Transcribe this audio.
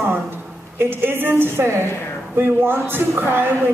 It isn't fair. We want to cry when.